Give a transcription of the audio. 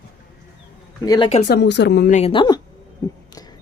ಎಲ್ಲ ಕೆಲಸ ಮುಗಿಸೋರು ಮಮ್ಮನ್ಯಾಗಿಂದ ಅಮ್ಮ.